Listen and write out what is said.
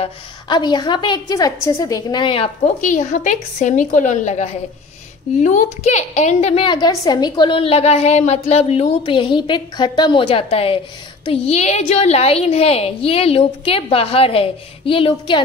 अब यहाँ पे एक चीज अच्छे से देखना है आपको कि यहाँ पे एक सेमीकोलन लगा है। लूप के एंड में अगर सेमीकोलन लगा है मतलब लूप यहीं पे खत्म हो जाता है। तो ये जो लाइन है ये लूप के बाहर है, ये लूप के।